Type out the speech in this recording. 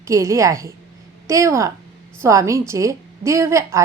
केली आहे, तेव्हा स्वामींचे दिव्य.